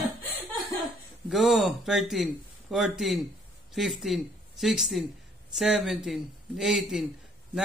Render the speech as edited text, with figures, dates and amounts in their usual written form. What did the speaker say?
Go! 13, 14, 15, 16, 17, 18,